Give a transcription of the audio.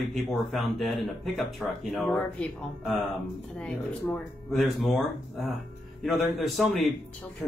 People were found dead in a pickup truck, you know. More people. Today, there's more. There's more. You know, there's so many